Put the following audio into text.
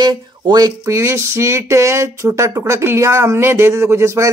वो एक PV sheet है, छोटा टुकड़ा कर लिया हमने, दे देते कुछ इस प्रकार।